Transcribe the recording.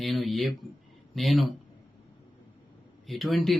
నేను ఎటువంటి